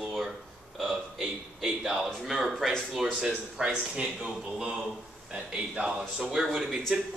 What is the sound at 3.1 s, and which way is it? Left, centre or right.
A man's voice, centre.